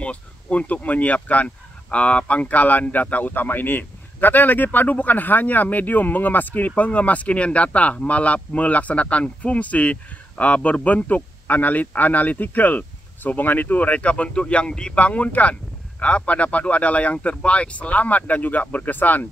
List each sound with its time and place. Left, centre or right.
0.0 s speech: left
15.0 s speech: left